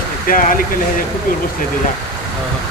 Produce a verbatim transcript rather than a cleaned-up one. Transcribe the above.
त्या अलीकडल्या ह्याच्या कुटीवर बसले ते झाड. हा, हा.